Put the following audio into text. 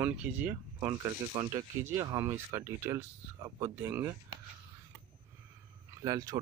Phone कीजिए, phone करके contact कीजिए, हम इसका डिटेल्स आपको देंगे। फिलहाल छोटा।